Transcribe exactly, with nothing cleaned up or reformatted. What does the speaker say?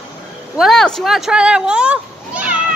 What else? You wanna try that wall? Yeah!